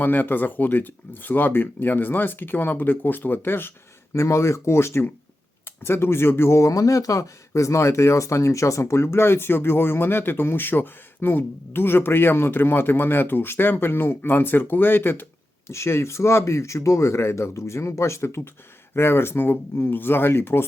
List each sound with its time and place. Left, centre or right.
0.0 s speech: left
4.1 s speech: left